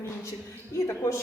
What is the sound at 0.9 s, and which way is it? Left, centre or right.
Speech, left.